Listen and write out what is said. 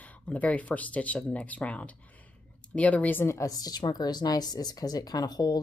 on the very first stitch of the next round. The other reason a stitch marker is nice is because it kind of holds